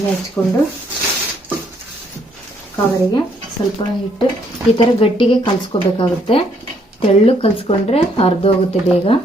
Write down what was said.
ಹಚ್ಕೊಂಡು ಕವರಿಗೆ ಸ್ವಲ್ಪ ಹಿಟ್ಟು ಈ ಥರ ಗಟ್ಟಿಗೆ ಕಲಿಸ್ಕೋಬೇಕಾಗುತ್ತೆ. ತೆಳ್ಳು ಕಲಿಸ್ಕೊಂಡ್ರೆ ಹರಿದೋಗುತ್ತೆ ಬೇಗ.